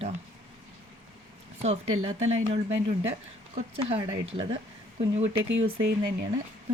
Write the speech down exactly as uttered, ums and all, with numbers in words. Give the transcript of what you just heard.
കേട്ടോ. സോഫ്റ്റ് അല്ലാത്ത നൈലോൺ ബാൻഡുണ്ട്, കുറച്ച് ഹാർഡായിട്ടുള്ളത്. കുഞ്ഞു കുട്ടിയൊക്കെ യൂസ് ചെയ്യുന്നത് തന്നെയാണ്.